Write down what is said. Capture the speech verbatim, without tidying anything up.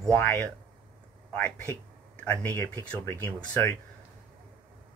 Why I picked a NeoPixel to begin with. So.